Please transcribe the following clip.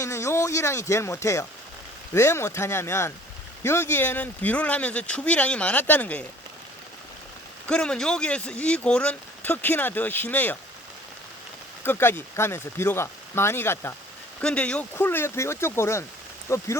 있는 요 이랑이 제일 못해요. 왜 못하냐면 여기에는 비료를 하면서 추비량이 많았다는 거예요. 그러면 여기에서 이 골은 특히나 더 심해요. 끝까지 가면서 비료가 많이 갔다. 근데 요 쿨러 옆에 이쪽 골은 또 비료